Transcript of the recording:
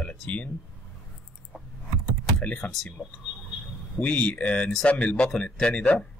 30، خليه 50 برضه. ونسمي ال button التاني ده.